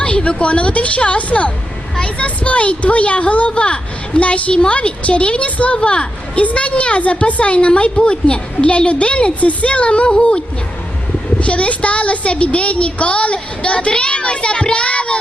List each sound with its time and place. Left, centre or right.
0.0 s a woman's voice: left